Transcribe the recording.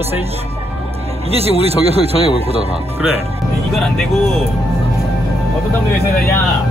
소세지. 이게 지금 우리 저녁에 먹을 거잖아. 그래. 이건 안 되고 어떤 땀도 있어야 되냐?